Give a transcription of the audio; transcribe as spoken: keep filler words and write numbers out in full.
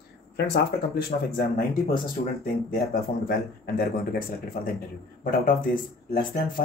Friends, after completion of exam, ninety percent students think they have performed well and they are going to get selected for the interview. But out of this, less than five